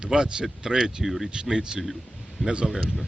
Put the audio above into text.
23-ю річницею незалежності.